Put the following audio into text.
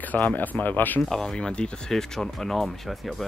Kram erstmal waschen. Aber wie man sieht, es hilft schon enorm. Ich weiß nicht, ob